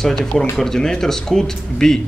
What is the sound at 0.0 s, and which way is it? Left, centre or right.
Speech, centre.